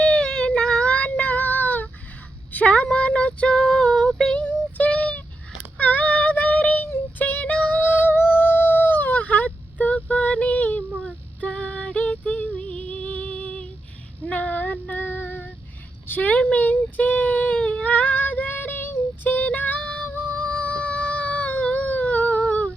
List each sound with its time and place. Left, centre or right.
0.0 s child singing: centre
2.5 s a sound: left
4.4 s synthetic singing: left
5.7 s child singing: left
7.2 s music: left
7.8 s a sound: left
14.3 s female singing: left
16.0 s baby cry: left